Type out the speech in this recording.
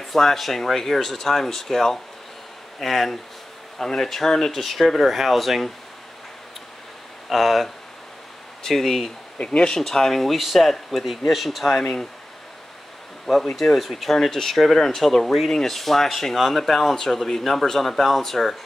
Flashing right here is the timing scale, and I'm going to turn the distributor housing to the ignition timing. We set with the ignition timing. What we do is we turn the distributor until the reading is flashing on the balancer. There'll be numbers on the balancer.